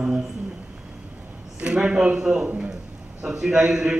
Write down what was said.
Cement also subsidized rate.